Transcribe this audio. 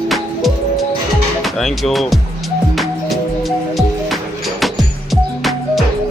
Thank you.